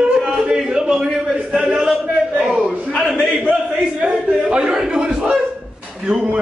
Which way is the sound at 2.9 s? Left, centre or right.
Centre.